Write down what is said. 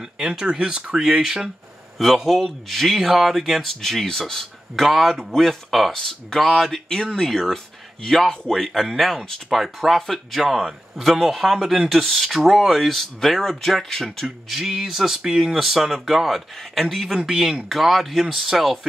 Enter his creation? The whole jihad against Jesus, God with us, God in the earth, Yahweh announced by Prophet John. The Mohammedan destroys their objection to Jesus being the Son of God and even being God himself.